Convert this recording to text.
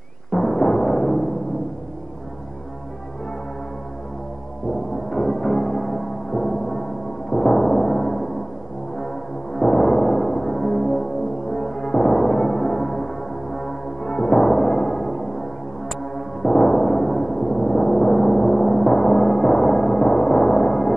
(no speech)